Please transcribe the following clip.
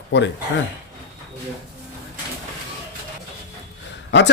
পরে, হ্যাঁ। আচ্ছা।